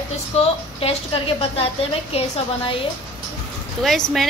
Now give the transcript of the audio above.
तो इसको टेस्ट करके बताते हैं भाई कैसा बना ये। तो गाइस मैंने